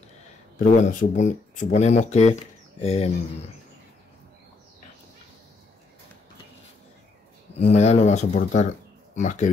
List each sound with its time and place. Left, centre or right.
0.6 s speech: left
7.5 s speech: left